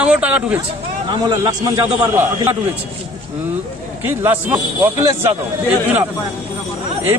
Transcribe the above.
নামেও টাকা ঢুকেছে। নাম হলো লক্ষ্মণ যাদব আর টাকা ঢুকেছে কি লক্ষ্মণ অখিলেশ যাদব, এই দুই নাম। এই।